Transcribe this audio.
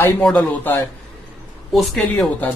I model होता है उसके लिए होता है।